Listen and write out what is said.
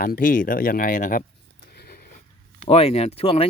านที่แล้วยังไงนะครับ อ้อยเนี่ยช่วงแ